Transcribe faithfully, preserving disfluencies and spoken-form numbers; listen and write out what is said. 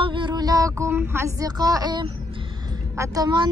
لكم أصدقائي. أتمنى.